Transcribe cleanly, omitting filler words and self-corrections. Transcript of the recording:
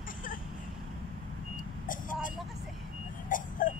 Bahala kasi.